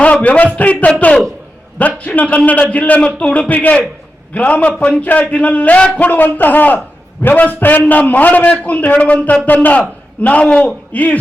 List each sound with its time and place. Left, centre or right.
0.0 s a man's voice: centre